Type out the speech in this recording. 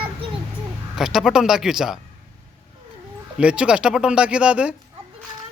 കഷ്ടപ്പെട്ടുണ്ടാക്കി വെച്ചാ? ലച്ചു കഷ്ടപ്പെട്ടുണ്ടാക്കിയതാ അത്?